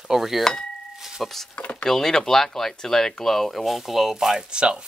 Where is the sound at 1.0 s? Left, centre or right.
Centre.